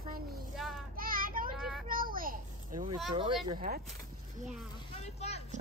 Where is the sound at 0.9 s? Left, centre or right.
Right.